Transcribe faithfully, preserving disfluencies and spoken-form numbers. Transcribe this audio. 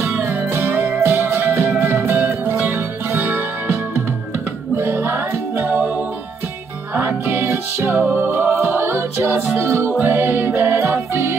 Well, I know I can't show just the way that I feel.